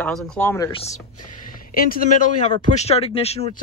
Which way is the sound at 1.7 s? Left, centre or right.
Left.